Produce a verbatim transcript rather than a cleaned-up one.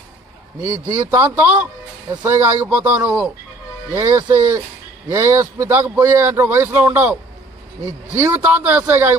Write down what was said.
నీ జీవితాంతం ఎస్ఐగా ఆగిపోతావు నువ్వు. ఏఎస్ఐ, ఏఎస్పి దాకా పోయే అంటే వయసులో ఉండవు. నీ జీవితాంతం ఎస్ఐగా.